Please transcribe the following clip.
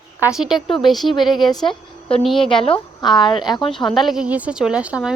কাশিটা একটু বেশি বেড়ে গেছে, তো নিয়ে গেল। আর এখন সন্ধ্যা লেগে গিয়েছে, চলে আসলাম আমি।